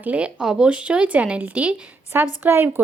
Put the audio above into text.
অবশ্যই চ্যানেলটি সাবস্ক্রাইব।